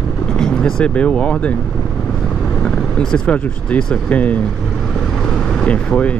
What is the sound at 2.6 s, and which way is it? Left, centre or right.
Speech, centre.